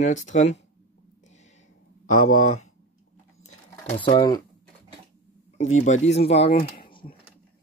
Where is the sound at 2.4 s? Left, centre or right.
Left.